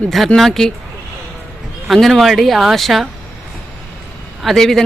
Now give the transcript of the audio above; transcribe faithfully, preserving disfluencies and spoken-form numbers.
ధర్నాకి అంగన్వాడీ, ఆశ, అదేవిధంగా.